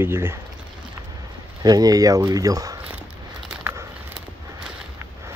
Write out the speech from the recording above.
Видели. Вернее, я увидел.